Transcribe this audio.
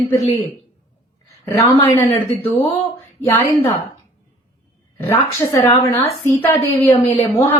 ನೆನಪಿರ್ಲಿ, ರಾಮಾಯಣ ನಡೆದಿದ್ದು ಯಾರಿಂದ? ರಾಕ್ಷಸ ರಾವಣ ಸೀತಾದೇವಿಯ ಮೇಲೆ ಮೋಹ.